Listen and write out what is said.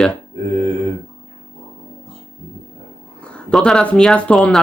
To teraz miasto na